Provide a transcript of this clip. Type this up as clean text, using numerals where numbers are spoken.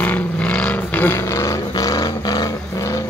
(no speech)